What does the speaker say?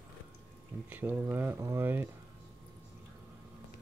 And kill that light.